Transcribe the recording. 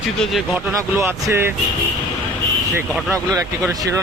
যে ঘটনাগুলো আছে সেই ঘটনাগুলোর একটি করে শিরোনাম।